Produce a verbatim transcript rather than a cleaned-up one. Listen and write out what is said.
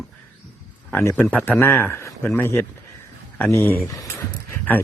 อันนี้เพิ่นพัฒนาเพิ่นไม่เฮ็ด อันนี้ ให้